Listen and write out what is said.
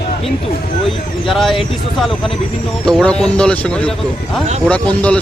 কিন্তু ওই যারা অ্যান্টি সোশ্যাল ওখানে বিভিন্ন তো ওরা কোন দলের সঙ্গে যুক্ত? হ্যাঁ? ওরা কোন দলের?